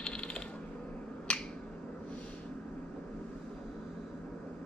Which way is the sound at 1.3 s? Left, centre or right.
Left.